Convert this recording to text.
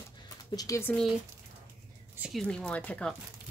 which gives me, excuse me while I pick up.